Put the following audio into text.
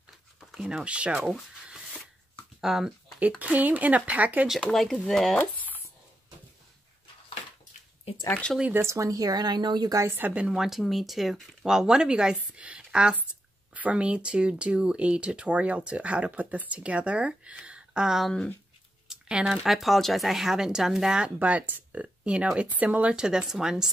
you know, show. It came in a package like this. It's actually this one here, and I know you guys have been wanting me to, well, one of you guys asked for me to do a tutorial to how to put this together. And I apologize, I haven't done that, but you know, it's similar to this one.